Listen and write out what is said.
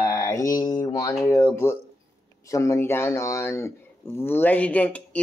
He wanted to put some money down on Resident